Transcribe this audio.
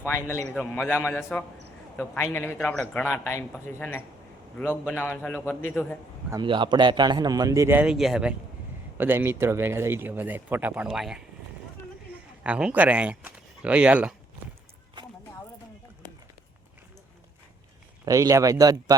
Finally મિત્રો, મજામાં જશો? તો ફાઇનલી મિત્રો, આપણે ઘણા ટાઈમ પછી છે ને બ્લોગ બનાવવાનું ચાલુ કરી દીધું છે. આમ જો, આપણે અટાણે છે ને મંદિરે આવી ગયા છે ભાઈ, બધા મિત્રો ભેગા થઈ ગયા, બધા ફોટા પાડવા અહીંયા. આ શું કરે અહીંયા? જોઈ હાલો, જોઈ લે ભાઈ દસ.